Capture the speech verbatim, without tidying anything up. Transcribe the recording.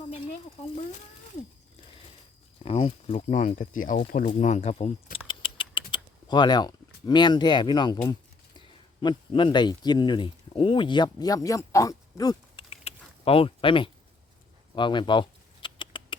บ่แม่นแนวของมึง เอาลูกน้องก็สิเอาพ่อลูกน้องครับผม พอแล้วแม่นแท้พี่น้องผม มันมันได้กินอยู่นี่อู้เหยียบเหยียบเหยียบออกดู เป่าไปไหม ออกไหมเป่า